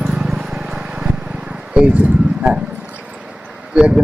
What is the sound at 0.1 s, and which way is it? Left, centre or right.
Vehicle, centre.